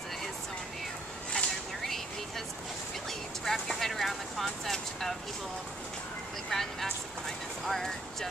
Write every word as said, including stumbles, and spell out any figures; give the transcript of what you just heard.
It is so new and they're learning, because really to wrap your head around the concept of people, like random acts of kindness are just.